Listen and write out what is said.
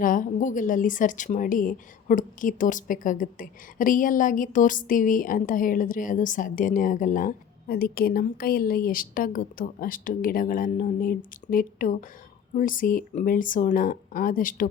ಗೂಗಲಲ್ಲಿ ಸರ್ಚ್ ಮಾಡಿ ಹುಡುಕಿ ತೋರಿಸ್ಬೇಕಾಗುತ್ತೆ. ರಿಯಲ್ಲಾಗಿ ತೋರಿಸ್ತೀವಿ ಅಂತ ಹೇಳಿದ್ರೆ ಅದು ಸಾಧ್ಯನೇ ಆಗಲ್ಲ. ಅದಕ್ಕೆ ನಮ್ಮ ಕೈಯಲ್ಲಿ ಎಷ್ಟಾಗುತ್ತೋ ಅಷ್ಟು ಗಿಡಗಳನ್ನು ನೆಟ್ಟು ಉಳಿಸಿ ಬೆಳೆಸೋಣ ಆದಷ್ಟು.